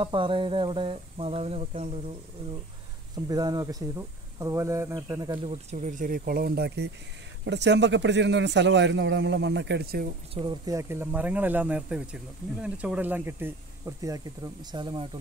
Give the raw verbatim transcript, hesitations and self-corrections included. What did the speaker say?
ആ പാറയുടെ അവിടെ മാതാവിനെ വെക്കാനുള്ളൊരു ഒരു സംവിധാനമൊക്കെ ചെയ്തു. അതുപോലെ നേരത്തെ തന്നെ കല്ല് പൊട്ടിച്ച് ഇവിടെ ഒരു ചെറിയ കുളമുണ്ടാക്കി. ഇവിടെ ചേമ്പൊക്കെ പിടിച്ചിരുന്ന ഒരു സ്ഥലമായിരുന്നു. അവിടെ നമ്മൾ മണ്ണൊക്കെ അടിച്ച് കുറച്ചുകൂടെ വൃത്തിയാക്കിയെല്ലാം മരങ്ങളെല്ലാം നേരത്തെ വെച്ചിരുന്നു. പിന്നീട് അതിന്റെ ചുവടെല്ലാം കെട്ടി വൃത്തിയാക്കി ഇത്രയും വിശാലമായിട്ടുള്ള.